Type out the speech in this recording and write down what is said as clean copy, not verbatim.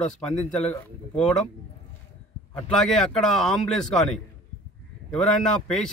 స్పందించలేకపోవడం, అట్లాగే అక్కడ అంబులెన్స్ కానీ ఎవరైనా పేషెంట్.